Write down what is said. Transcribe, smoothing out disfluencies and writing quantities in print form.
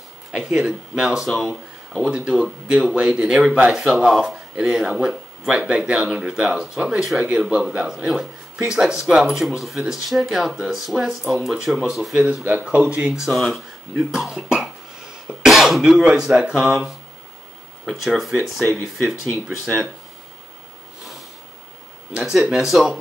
I hit a milestone. I went to do a giveaway, then everybody fell off, and then I went right back down under 1,000. So I make sure I get above 1,000. Anyway, peace, like, subscribe, Mature Muscle Fitness. Check out the sweats on Mature Muscle Fitness. We got coaching, SARMs, newroids.com. Mature Fit save you 15%. That's it, man. So